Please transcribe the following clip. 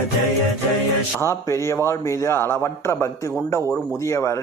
மகா பெரியவாள் மீது அளவற்ற பக்தி கொண்ட ஒரு முதியவர்.